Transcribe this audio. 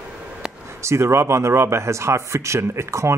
See, the rubber on the rubber has high friction. It can't